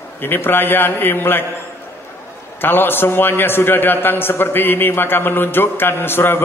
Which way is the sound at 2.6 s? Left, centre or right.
Left.